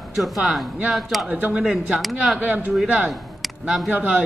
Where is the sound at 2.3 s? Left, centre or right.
Right.